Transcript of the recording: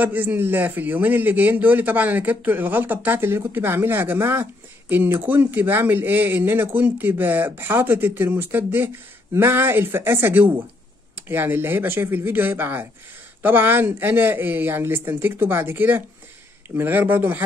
بإذن الله في اليومين اللي جايين دول. طبعا أنا كنت الغلطة بتاعتي اللي كنت بعملها يا جماعة، ان كنت بعمل إيه، ان أنا كنت حاطط الترموستات ده مع الفقاسه جوه، يعني اللي هيبقى شايف الفيديو هيبقى عارف. طبعا أنا يعني اللي استنتجته بعد كده من غير برضو ما.